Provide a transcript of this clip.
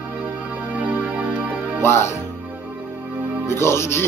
Why? Because Jesus.